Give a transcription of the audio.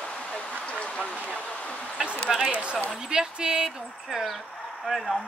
C'est pareil, elle sort en liberté, donc voilà, elle est en